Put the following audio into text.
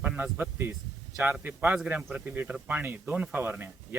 50 32 4 ते 5 ग्रॅम प्रति लिटर पाणी, दोन फवारण्या.